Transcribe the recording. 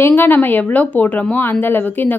தேங்காய் நம்ம எவ்வளோ போடுறோமோ அந்த அளவுக்கு இந்த